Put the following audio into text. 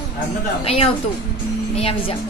અહીંયા આવતું, અહીંયા આવી જા.